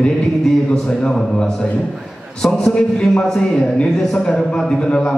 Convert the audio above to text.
Rating दिएको छैन भन्नुभएको छ होइन। सँगसँगै फिल्ममा चाहिँ निर्देशकका रूपमा दिपेन्द्र लामा।